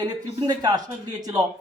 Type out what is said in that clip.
নেতৃবৃন্দকে আশ্বাস দিয়েছিল।